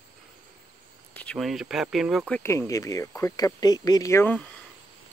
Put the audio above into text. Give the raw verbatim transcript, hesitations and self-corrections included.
Just wanted to pop in real quick and give you a quick update video.